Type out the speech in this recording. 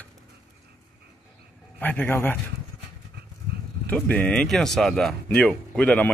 Vai pegar o gato. Tô bem, criançada. Nil, cuida da mãe.